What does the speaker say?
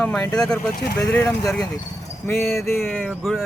మా ఇంటి దగ్గరకు వచ్చి బెదిరియడం జరిగింది. మీది.